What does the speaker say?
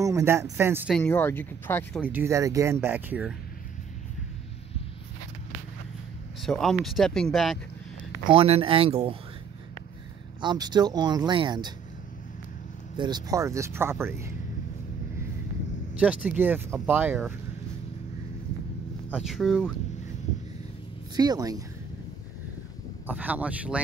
In that fenced-in yard, you could practically do that again back here. So I'm stepping back on an angle. I'm still on land that is part of this property, just to give a buyer a true feeling of how much land.